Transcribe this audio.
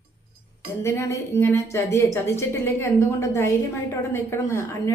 എന്തിനാണ് ഇങ്ങനെ ചതിച്ചിട്ടില്ലെങ്കിൽ എന്തുകൊണ്ട് ധൈര്യമായിട്ട് അവിടെ നിൽക്കണമെന്ന്?